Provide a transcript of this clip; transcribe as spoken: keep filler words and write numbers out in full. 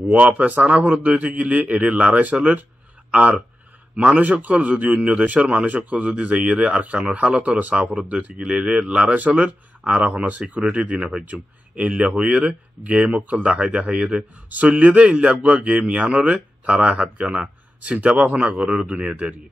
ওয়াপেস আনা ফরত হইতে গেলে এটি লড়াই চলের। আর মানুষ সকল যদি অন্য দেশের মানুষ সকল যদি যাইয়েরে আরকানোর হালতর চা ফরত হইতে গেলে এরে লড়াই চলের, আর এখনো সিকিউরিটি দিনে পাইছুম এইলা হইয়েরে গেম অকল দেখাই দেখাইয়েরে চলিয়ে দে। ইল্লা আগুয়া গেম ইয়ানরে তারা হাত গানা চিন্তা ভাবনা ঘরের দুনিয়া দাঁড়িয়ে।